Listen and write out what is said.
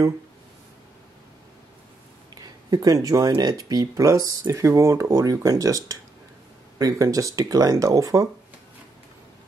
You can join HP Plus if you want, or you can just decline the offer.